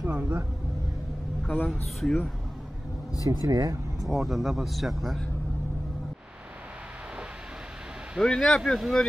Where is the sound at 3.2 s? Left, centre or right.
Right.